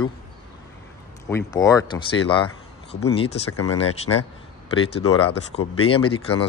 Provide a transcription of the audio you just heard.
Ou importam, sei lá. Ficou bonita essa caminhonete, né? Preta e dourada, ficou bem americana.